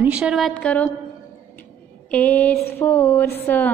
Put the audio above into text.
શરૂઆત કરો. S for.